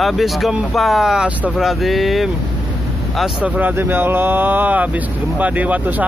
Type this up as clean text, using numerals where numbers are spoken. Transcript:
Habis gempa, astagfirullahaladzim. Astagfirullahaladzim ya Allah, habis gempa di Watu.